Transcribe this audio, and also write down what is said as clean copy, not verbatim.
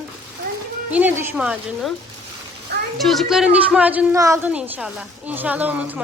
Yine diş macunu. Çocukların diş macununu aldın inşallah. İnşallah unutma.